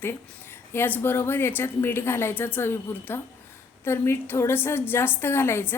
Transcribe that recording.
याचबरोबर याच्यात मीठ घालायचं चवीपुरतं, तर मीठ थोडंसं जास्त घालायचं.